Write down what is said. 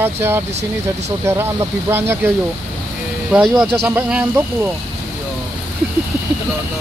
Aja di sini jadi saudaraan lebih banyak ya yo. Bayu aja sampai ngantuk loh. Iya.